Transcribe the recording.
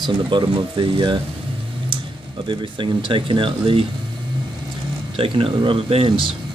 On the bottom of everything and taking out the rubber bands.